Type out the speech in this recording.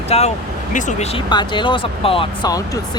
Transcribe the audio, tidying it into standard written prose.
เจ้า Mitsubishi Pajero Sport 2.4